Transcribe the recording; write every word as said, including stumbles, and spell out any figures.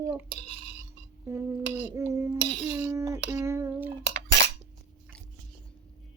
Mm, mm, mm, mm.